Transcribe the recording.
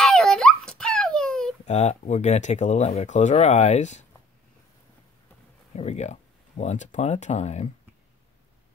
I look tired. We're going to take a little, we're going to close our eyes. Here we go. Once upon a time.